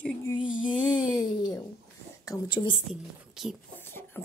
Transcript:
Cam ce veste aqui.